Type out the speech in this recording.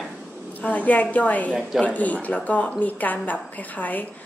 แยกย่อย แยกย่อย ไปอีก แล้วก็มีการแบบคล้าย